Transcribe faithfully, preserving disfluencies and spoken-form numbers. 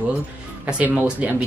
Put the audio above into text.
Kasi mostly ang